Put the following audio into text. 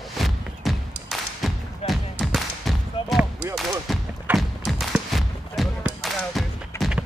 We up one. I got help here.